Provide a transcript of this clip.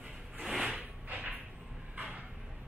(no speech)